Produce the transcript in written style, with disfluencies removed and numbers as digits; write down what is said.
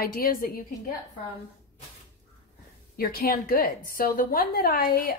Ideas that you can get from your canned goods. So the one that I